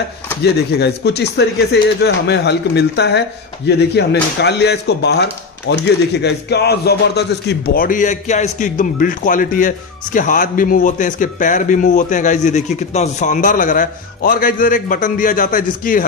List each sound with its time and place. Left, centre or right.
0.4 s speech: left